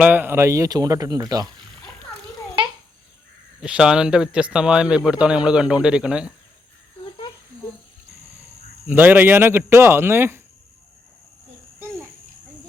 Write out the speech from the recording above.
റയ്യ് ചൂണ്ടിട്ടിട്ടുണ്ട് കേട്ടോ. ഇഷാനുവിന്റെ വ്യത്യസ്തമായ മീൻപിടുത്താണ് നമ്മൾ കണ്ടുകൊണ്ടിരിക്കണത്. എന്തായി റയ്യാന, കിട്ടുമോ ഒന്ന്?